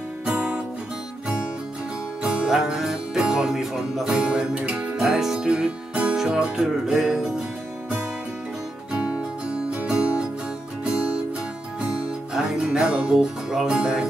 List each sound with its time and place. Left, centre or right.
0.2 s music: centre
2.2 s music: centre
5.0 s speech: centre
8.9 s music: centre